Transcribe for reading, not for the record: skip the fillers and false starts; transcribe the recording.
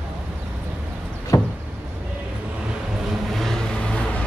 (no speech)